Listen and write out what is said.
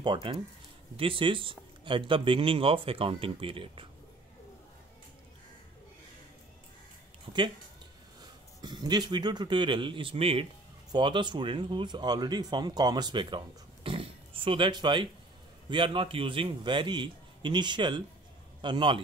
Important. This is at the beginning of accounting period. Okay. This video tutorial is made for the student who's already from commerce background. So that's why we are not using very initial knowledge.